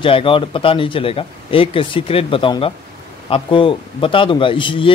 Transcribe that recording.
जाएगा और पता नहीं चलेगा। एक सीक्रेट बताऊंगा आपको, बता दूंगा। ये।